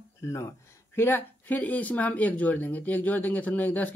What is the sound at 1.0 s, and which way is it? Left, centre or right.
Speech, left.